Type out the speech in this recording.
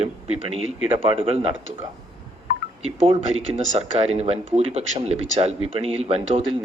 വിപണിയിൽ ഇടപാടുകൾ നടത്തുക. ഇപ്പോൾ ഭരിക്കുന്ന സർക്കാരിന് വൻ ഭൂരിപക്ഷം ലഭിച്ചാൽ വിപണിയിൽ വൻതോതിൽ.